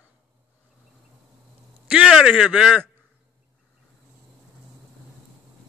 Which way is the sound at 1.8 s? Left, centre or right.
Centre.